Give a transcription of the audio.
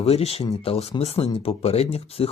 Вирішенні та осмисленні попередніх.